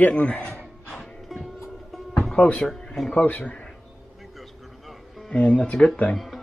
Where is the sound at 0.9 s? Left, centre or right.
Centre.